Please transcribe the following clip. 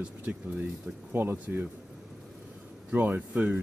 Particularly the quality of dried food.